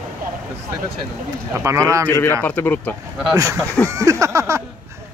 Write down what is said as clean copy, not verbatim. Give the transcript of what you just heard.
Cosa stai facendo, un video? La panoramica. Tiro via la parte brutta.